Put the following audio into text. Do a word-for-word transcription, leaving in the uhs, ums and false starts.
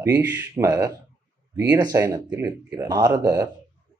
பீஷ்மர் வீரசயனத்தில் இருக்கிறார். நாரதர்.